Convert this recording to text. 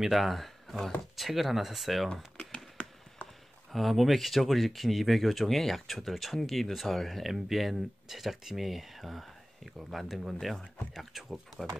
입니다. 책을 하나 샀어요. 몸에 기적을 일으킨 200여 종의 약초들 천기누설 MBN 제작팀이 이거 만든 건데요. 약초거푸가.